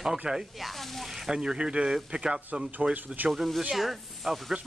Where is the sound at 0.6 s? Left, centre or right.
Centre.